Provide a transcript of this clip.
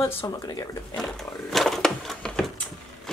So I'm not going to get rid of any of those.